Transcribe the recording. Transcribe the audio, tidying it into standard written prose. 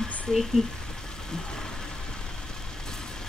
Sí.